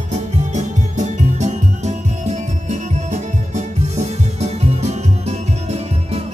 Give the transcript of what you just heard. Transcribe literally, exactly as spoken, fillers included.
(no speech)